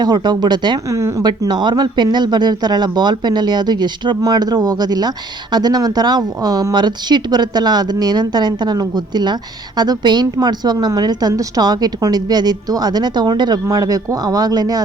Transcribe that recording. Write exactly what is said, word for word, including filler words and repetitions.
ಹೊರಟೋಗ್ಬಿಡುತ್ತೆ. But normal ಪೆನ್ನಲ್ಲಿ ಬರೆದಿರ್ತಾರಲ್ಲ, ball ಪೆನ್ನಲ್ಲಿ, ಅದು ಎಷ್ಟು rub ಮಾಡಿದ್ರೂ ಹೋಗೋದಿಲ್ಲ. ಅದನ್ನು ಒಂಥರ ಮರದ ಶೀಟ್ ಬರುತ್ತಲ್ಲ, ಅದನ್ನ ಏನಂತಾರೆ ಅಂತ ನನಗೆ ಗೊತ್ತಿಲ್ಲ. ಅದು ಪೇಂಟ್ ಮಾಡಿಸುವಾಗ ನಮ್ಮ ಮನೇಲಿ ತಂದು ಸ್ಟಾಕ್ ಇಟ್ಕೊಂಡಿದ್ವಿ, ಅದಿತ್ತು. ಅದನ್ನೇ ತೊಗೊಂಡೆ ರಬ್ ಮಾಡಬೇಕು ಆವಾಗಲೇ.